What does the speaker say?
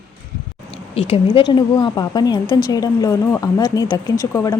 ఇక మీదట నువ్వు ఆ పాపని అంతం చేయడంలోనూ అమర్ని దక్కించుకోవడం.